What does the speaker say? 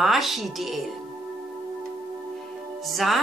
Machidiel.